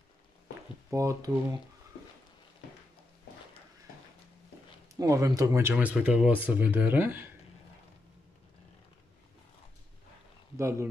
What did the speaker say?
Cu patul. Nu avem tocmai cea mai spectaculoasă vedere, dar